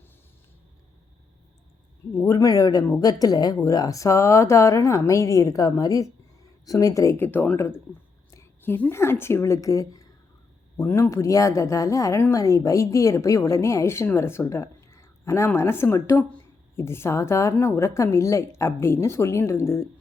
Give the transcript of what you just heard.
ஊர்மிளையோட முகத்தில் ஒரு அசாதாரண அமைதி இருக்கா மாதிரி சுமித்ரைக்கு தோன்றுறது. என்ன ஆச்சு இவளுக்கு? ஒன்றும் புரியாததால் அரண்மனை வைத்தியரை போய் உடனே அழிஷன் வர சொல்கிறார். ஆனால் மனசு மட்டும் இது சாதாரண உறக்கம் இல்லை அப்படின்னு சொல்லின்னு இருந்தது.